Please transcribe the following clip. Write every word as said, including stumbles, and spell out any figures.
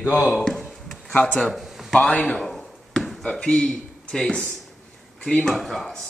Ego katabaino epi tes klimakos.